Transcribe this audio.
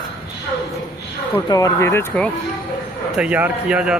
Foot over bridge को तैयार किया जा।